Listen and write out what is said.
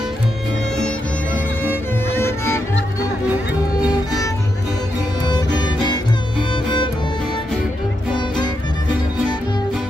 (no speech)